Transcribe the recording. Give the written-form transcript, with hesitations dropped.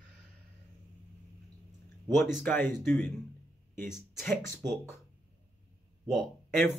What this guy is doing is textbook what